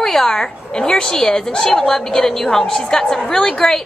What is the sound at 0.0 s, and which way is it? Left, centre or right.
A woman's voice, centre.